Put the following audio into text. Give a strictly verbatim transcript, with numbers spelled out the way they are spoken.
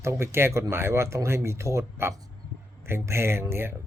ต้องไปแก้กฎหมายว่าต้องให้มีโทษปรับ แพงๆเงี้ย